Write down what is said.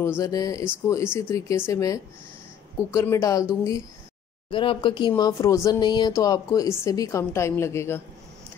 Frozen है, इसको इसी तरीके से मैं कुकर में डाल दूंगी। अगर आपका कीमा फ्रोज़न नहीं है तो आपको इससे भी कम टाइम लगेगा।